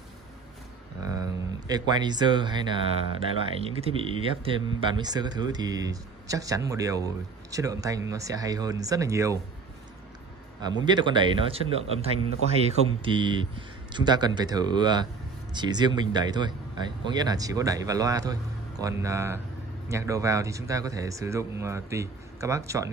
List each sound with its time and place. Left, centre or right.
1.0 s speech: centre
3.8 s speech: centre
10.6 s speech: centre